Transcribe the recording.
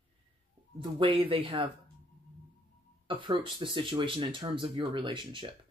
The way they have approached the situation in terms of your relationship.